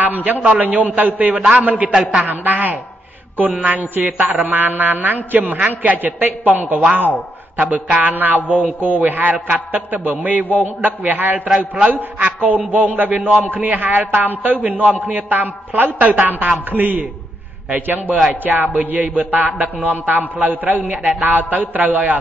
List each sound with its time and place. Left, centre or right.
0.0 s a man's voice: right
11.7 s a man's voice: right